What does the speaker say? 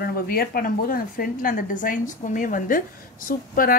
நம்ம வியர் பண்ணும்போது அந்த ஃப்ரண்ட்டில் அந்த டிசைன்ஸ்க்குமே வந்து சூப்பராக.